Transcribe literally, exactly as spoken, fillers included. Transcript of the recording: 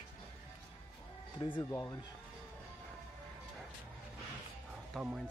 treze dólares. O tamanho.